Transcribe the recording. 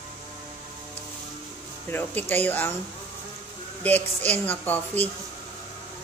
Pero okay kayo ang DXN nga coffee.